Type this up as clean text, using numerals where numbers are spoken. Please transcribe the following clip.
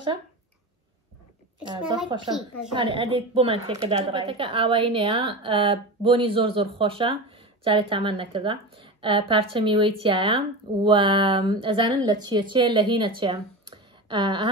زۆر خۆشە. ئەدێک بۆمان تێکەدا دڕایەکە ئاوایی نەیە، بۆنی زۆر زۆر خۆشە، جارێ تامان نەکردە. پارچە میوەی تایە و ئەزانن لە چیە چێ، لە هینە چێ.